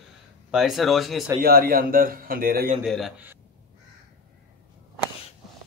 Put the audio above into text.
बाहर से रोशनी सही आ रही है, अंदर अंधेरा ही अंधेरा है।